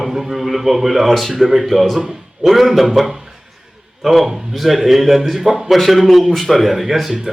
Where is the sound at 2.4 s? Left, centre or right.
Centre.